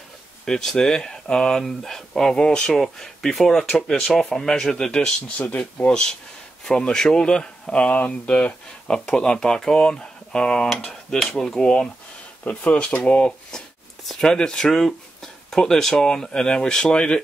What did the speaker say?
It's there, and I've also, before I took this off, I measured the distance that it was from the shoulder, and I've put that back on, and this will go on. But first of all, thread it through, put this on, and then we slide it.